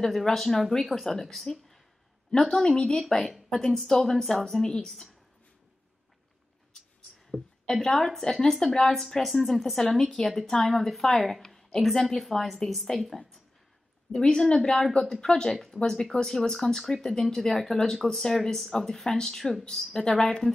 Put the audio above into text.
Of the Russian or Greek Orthodoxy, not only mediate but install themselves in the East. Ernest Ebrard's presence in Thessaloniki at the time of the fire exemplifies this statement. The reason Ebrard got the project was because he was conscripted into the archaeological service of the French troops that arrived in